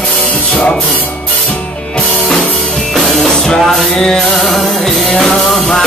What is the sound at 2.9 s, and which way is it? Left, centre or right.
Music, centre.